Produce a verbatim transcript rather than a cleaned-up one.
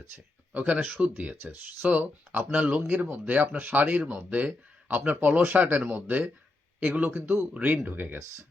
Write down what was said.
ওখানে সুদ দিয়েছে। সো আপনার লুঙ্গির মধ্যে, আপনার শাড়ির মধ্যে, আপনার পলো শার্টের মধ্যে এগুলো কিন্তু ঋণ ঢুকে গেছে।